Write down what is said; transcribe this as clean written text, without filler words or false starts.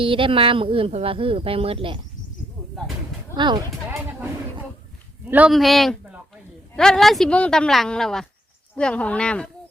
ได้มามื้ออื่นเพิ่นว่าฮื้อไปหมดแหละ เอ้า ลมแฮง แล้วสิมุงตำหลังแล้ววะเบื้องห้องน้ำ